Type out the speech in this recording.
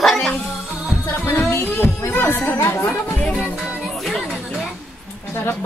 Sarap mo ng biko. May sarap. Sarap.